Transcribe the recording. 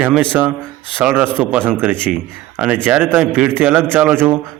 હંમેશા સરળ રસ્તો પસંદ કરે છે અને જ્યારે તમે ભીડથી અલગ ચાલો છો.